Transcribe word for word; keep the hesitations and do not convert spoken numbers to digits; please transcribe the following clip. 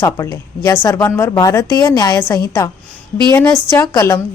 सापडले. या सर्वांवर भारतीय न्यायसंहिता बी एन एसच्या कलम.